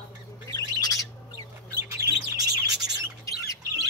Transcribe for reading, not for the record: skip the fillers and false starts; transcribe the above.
(no speech)